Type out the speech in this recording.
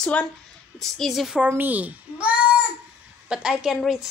One, it's easy for me. But I can reach.